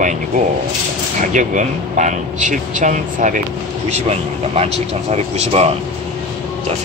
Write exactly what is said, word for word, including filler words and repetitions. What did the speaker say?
와인이고 가격은 만 칠천사백구십 원입니다. 만 칠천사백구십 원. 자,